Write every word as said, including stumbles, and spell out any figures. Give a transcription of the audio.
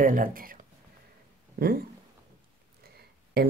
Delantero. ¿Mm? En